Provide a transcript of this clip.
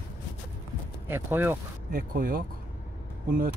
Eko yok. Eko yok. Bunu.